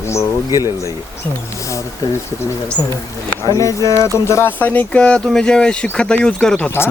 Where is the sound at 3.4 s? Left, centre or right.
Left; by 6.7 s centre.